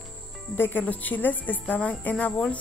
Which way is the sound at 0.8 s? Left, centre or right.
Left.